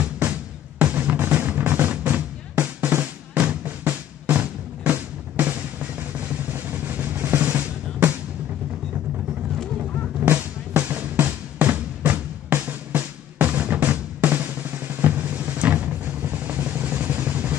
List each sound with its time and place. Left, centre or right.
0.2 s music: right
6.5 s drum: right
10.2 s music: right